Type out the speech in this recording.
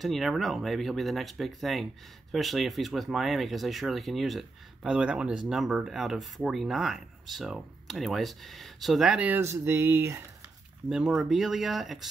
You never know. Maybe he'll be the next big thing, especially if he's with Miami, because they surely can use it. By the way, that one is numbered out of 49. So, anyways, so that is the Memorabilia.